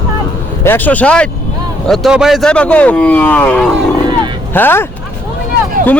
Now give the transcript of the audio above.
160। তো ভাই যাইবা গো? হ্যাঁ।